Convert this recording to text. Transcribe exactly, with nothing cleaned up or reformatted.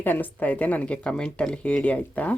ಅನ್ನಿಸ್ತಾ ಇದೆ ನನಗೆ ಕಮೆಂಟಲ್ಲಿ ಹೇಳಿ, ಆಯಿತಾ?